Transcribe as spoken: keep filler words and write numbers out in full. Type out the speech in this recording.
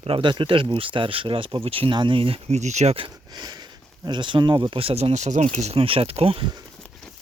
Prawda, tu też był starszy las powycinany i widzicie, jak, że są nowe posadzone sadzonki z tą siatką.